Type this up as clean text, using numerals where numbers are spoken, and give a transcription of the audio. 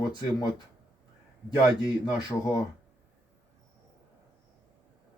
Оцим от дяді нашого.